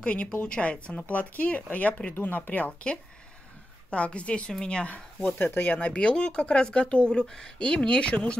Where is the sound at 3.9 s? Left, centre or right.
Left.